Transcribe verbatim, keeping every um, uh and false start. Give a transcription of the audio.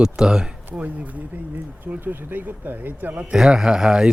করতে হয়। ওই যে যেটাই যে চলছে সেটাই করতে হয়, এই চালাতে। হ্যাঁ হ্যাঁ হ্যাঁ।